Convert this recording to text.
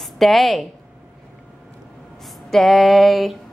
Stay. Stay.